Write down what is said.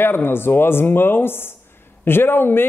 Pernas ou as mãos, geralmente.